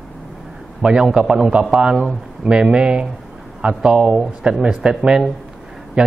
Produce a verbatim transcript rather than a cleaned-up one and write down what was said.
Banyak ungkapan-ungkapan, meme, atau statement-statement yang